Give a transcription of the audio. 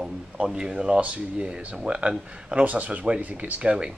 on you in the last few years, and also I suppose where do you think it's going?